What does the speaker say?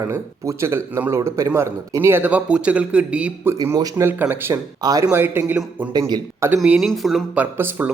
പൂച്ചകൾ നമ്മളോട് പെരുമാറുന്നത്. ഇനി അഥവാ പൂച്ചകൾക്ക് deep emotional connection ആരുമായിട്ടെങ്കിലും ഉണ്ടെങ്കിൽ അത് മീനിങ് ഫുള്ളും പർപ്പസ്ഫുള്ളും.